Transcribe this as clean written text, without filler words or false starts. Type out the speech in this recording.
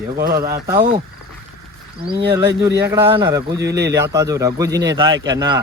ભેગો તો જાતા હું. હું લઈ જુ રેકડા ને રઘુજી લઈ લેતા જો, રઘુજીને થાય કે ના.